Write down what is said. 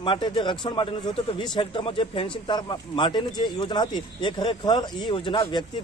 માટે જે રક્ષણ માટેનું જોતું કે 20 હેક્ટરમાં જે ફેન્સિંગ તાર માટેની જે યોજના હતી એ ખરેખર એ યોજના વ્યક્તિ.